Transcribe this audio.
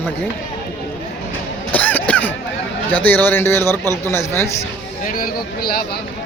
మనకి జత 22,000 వరకు పలుకుతున్నాయి ఫ్రెండ్స్.